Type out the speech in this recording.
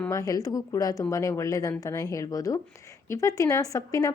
ನಮ್ಮ ಹೆಲ್ತ್ಗೂ ಕೂಡ ತುಂಬಾ ಒಳ್ಳೆಯದಂತಲೇ ಹೇಳ್ಬೋದು. ಇವತ್ತಿನ ಸೊಪ್ಪಿನ.